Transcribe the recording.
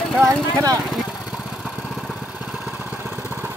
Khana.